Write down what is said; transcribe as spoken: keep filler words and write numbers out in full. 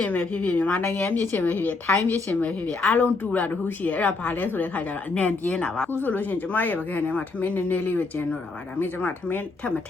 ပဲဖြစ်ဖြစ်မြန်မာနိုင်ငံမြစ်ချဉ်ပဲဖြစ်ဖြစ်ထိုင်းမြစ်ချဉ်ပဲဖြစ်ဖြစ်အားလုံးတူတာတခုရှိတယ်အဲ့ဒါဘာလဲဆိုတဲ့ခါကျတော့အနံပြင်းတာပါ။ခုဆိုလို့ရှိရင်ကျမရဲ့ပန်းကန်ထဲမှာထမင်းနည်းနည်းလေးပဲကျန်တော့တာပါ။ဒါပေမဲ့ကျမထမင်းထပ်မ